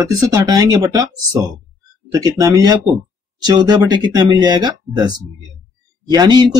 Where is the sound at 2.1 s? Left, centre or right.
Centre.